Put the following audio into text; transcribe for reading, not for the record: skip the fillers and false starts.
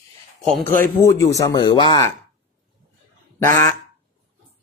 ผมเคยพูดอยู่เสมอว่า นะฮะ